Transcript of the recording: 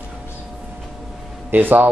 It's all.